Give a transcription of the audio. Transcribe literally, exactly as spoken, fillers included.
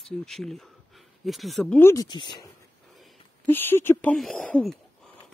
Учили. Если заблудитесь, ищите по мху.